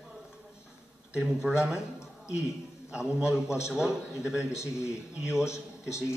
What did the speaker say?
Tenim un programa i amb un mòbil qualsevol, independent que sigui iOS, que sigui